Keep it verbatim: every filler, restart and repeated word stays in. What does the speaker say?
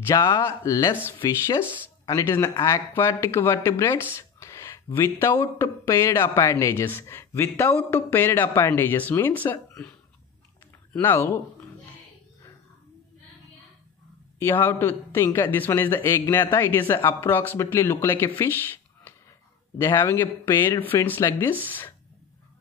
Jawless fishes, and it is an aquatic vertebrates without paired appendages. Without paired appendages means, now you have to think this one is the Agnatha. It is approximately look like a fish. They having a paired fins like this.